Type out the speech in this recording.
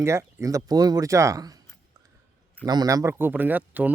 இந்த பூமி பிடிச்சா நம்ம நம்பரை கூப்பிடுங்க.